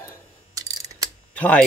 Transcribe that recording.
Tie